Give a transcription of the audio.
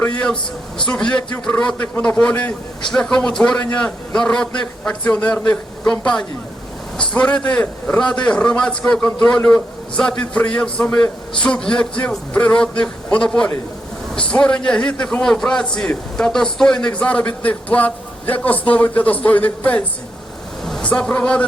Підприємств суб'єктів природних монополій шляхом утворення народних акціонерних компаній, створити ради громадського контролю за підприємствами суб'єктів природних монополій, створення гідних умов праці та достойних заробітних плат як основи для достойних пенсій, запровадити.